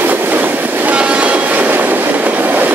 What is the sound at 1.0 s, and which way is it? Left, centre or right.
Train, right.